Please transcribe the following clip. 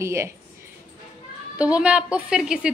है, तो वो मैं आपको फिर किसी।